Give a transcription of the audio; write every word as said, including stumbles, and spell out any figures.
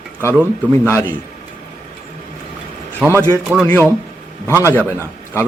কারণ তুমি নারী। সমাজের কোনো নিয়ম ভাঙা যাবে না, কারণ।